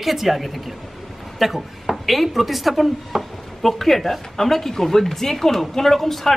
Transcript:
রেখেছি আগে থেকে। দেখো, এই প্রতিস্থাপন প্রক্রিয়াটা আমরা কি করব, যে কোনো রকম সার।